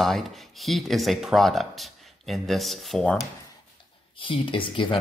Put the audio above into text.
Heat is a product in this form. Heat is given